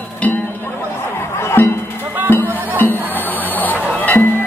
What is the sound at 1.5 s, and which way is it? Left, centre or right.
Music, left.